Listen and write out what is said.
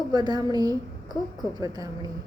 વધામણી, ખૂબ ખૂબ વધામણી.